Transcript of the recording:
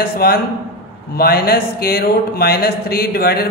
1 minus k root minus 3 divided.